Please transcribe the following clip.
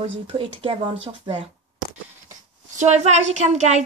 You put it together on software. So if that was your camera, guys.